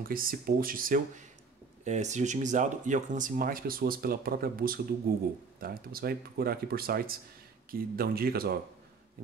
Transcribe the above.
Com que esse post seu seja otimizado e alcance mais pessoas pela própria busca do Google. Tá? Então você vai procurar aqui por sites que dão dicas, ó.